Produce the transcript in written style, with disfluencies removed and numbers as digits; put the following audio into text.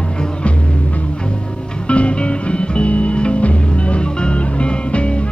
(no speech)